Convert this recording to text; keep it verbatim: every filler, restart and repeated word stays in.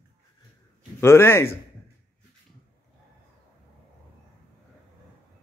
Lorenzo.